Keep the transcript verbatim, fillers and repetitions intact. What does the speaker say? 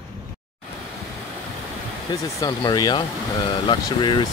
This is Santa Maria, a luxury.